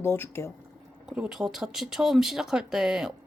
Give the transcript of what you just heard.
넣어줄게요. 그리고 저 자취 처음 시작할 때.